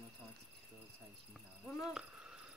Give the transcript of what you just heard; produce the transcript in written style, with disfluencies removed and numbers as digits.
Otomatik tüfeği olsaydı şimdi alırdım. Bunu.